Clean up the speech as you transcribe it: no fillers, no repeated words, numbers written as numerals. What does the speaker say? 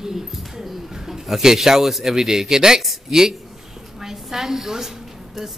Okay, showers every day. Okay, next. Ying. My son goes to